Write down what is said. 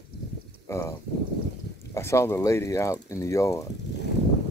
I saw the lady out in the yard.